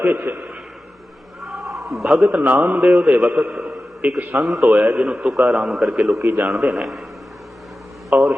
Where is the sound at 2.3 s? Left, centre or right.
Right.